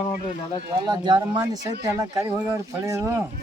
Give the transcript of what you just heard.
ಎಲ್ಲ ಜರ್ಮನಿ ಸಹಿತ ಎಲ್ಲ ಕರಿ ಹೋಗ್ಯಾವ್ರಿ ಪಳಿದು.